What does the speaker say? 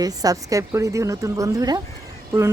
Subscribe করে দিও নতুন বন্ধুরা, পুরনো।